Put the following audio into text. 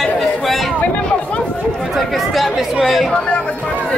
This way. Remember, take a step this way.